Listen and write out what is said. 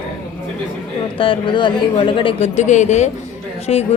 ನೋಡ್ತಾ ಇರ್ಬೋದು, ಅಲ್ಲಿ ಒಳಗಡೆ ಗದ್ದುಗೆ ಇದೆ. ಶ್ರೀ ಗುರು.